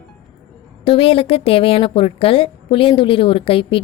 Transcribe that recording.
துவையலுக்கு தேவையான பொருட்கள்: புளியந்துளிர் ஒரு கைப்பிடி.